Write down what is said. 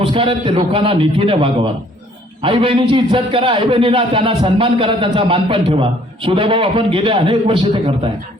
संस्कार आहेत ते लोकांना नीतीने वागवा. आई बहिणीची इज्जत करा, आई बहिणींना त्यांना सन्मान करा, त्यांचा मानपान ठेवा. सुधाभाऊ, आपण गेले अनेक वर्ष ते करताय.